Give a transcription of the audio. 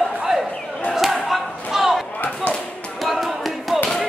1, 2, 3, 4.